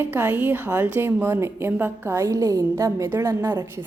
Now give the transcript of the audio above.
ಕಾಯಿ ಆಲ್ಝೈಮರ್ ಎಂಬ ಕಾಯಿಲೆಯಿಂದ ಮೆದುಳನ್ನು ರಕ್ಷಿಸುತ್ತೆ.